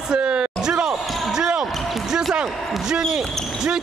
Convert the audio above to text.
15、14、13、12、11。